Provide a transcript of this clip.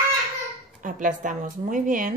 Aplastamos muy bien.